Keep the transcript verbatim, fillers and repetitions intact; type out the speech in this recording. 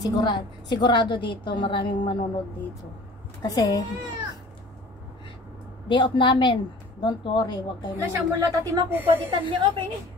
Sigurado, sigurado dito, maraming manonood dito. Kasi, day off namin. Don't worry, wag kayo Wala siya mula tati makukuha ditan niya. Oh, pengi.